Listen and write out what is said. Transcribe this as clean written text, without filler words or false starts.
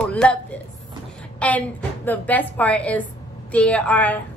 Love this. And the best part is they are